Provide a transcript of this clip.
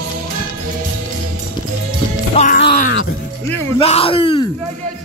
Ah! No!